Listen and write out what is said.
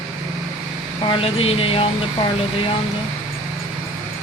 Parladı yine, yandı, parladı, yandı.